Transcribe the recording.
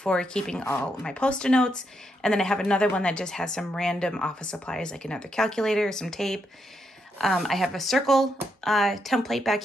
For keeping all my Post-it notes. And then I have another one that just has some random office supplies, like another calculator, some tape. I have a circle template back